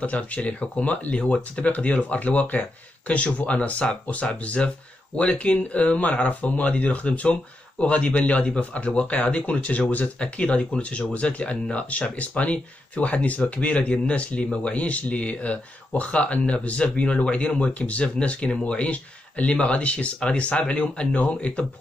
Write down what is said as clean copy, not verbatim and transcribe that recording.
اللي غتمشي عليه الحكومة، اللي هو التطبيق ديالو في أرض الواقع كنشوفوا أنا صعب وصعب بزاف، ولكن ما نعرف هما غادي يديروا خدمتهم وغادي يبان اللي غادي يبان في أرض الواقع. غادي يكونوا تجاوزات، أكيد غادي يكونوا تجاوزات، لأن الشعب الاسباني في واحد النسبة كبيرة ديال الناس اللي ما واعيينش، اللي واخا ان بزاف بينوا الوعي ديالهم، ولكن بزاف الناس كاينين ما واعيينش، اللي ما غاديش غادي يصعب عليهم انهم يطبقوا.